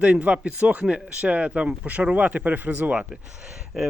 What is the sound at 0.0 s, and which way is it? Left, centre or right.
Speech, centre.